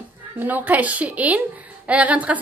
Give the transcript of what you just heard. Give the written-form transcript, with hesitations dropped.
من موقع شي ان. غنتقاسم.